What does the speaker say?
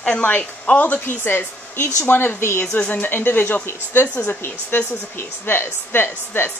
And like all the pieces, each one of these was an individual piece. This was a piece, this was a piece, this, this, this.